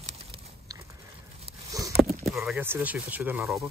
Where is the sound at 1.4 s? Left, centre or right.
Centre.